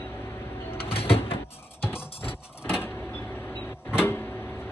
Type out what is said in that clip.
(no speech)